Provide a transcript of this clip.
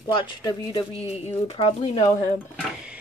Watch WWE, you would probably know him.